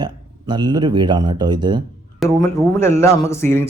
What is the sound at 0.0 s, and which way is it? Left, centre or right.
Speech, centre.